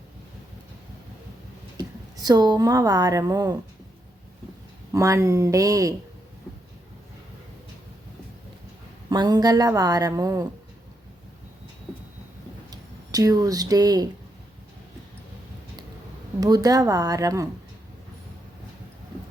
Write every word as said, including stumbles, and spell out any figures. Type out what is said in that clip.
సోమవారము మండే. మంగళవారము ట్యూస్డే. బుధవారం.